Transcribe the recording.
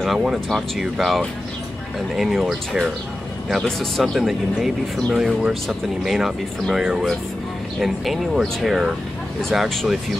And I want to talk to you about an annular tear. Now, this is something that you may be familiar with, something you may not be familiar with. An annular tear is actually, if you